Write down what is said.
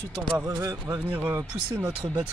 Ensuite, on va venir pousser notre batterie.